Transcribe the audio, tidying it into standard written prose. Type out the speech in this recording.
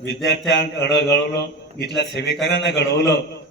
विद्यार्थ्यांना घडवलं, इथल्या सेवेकऱ्यांना घडवलं.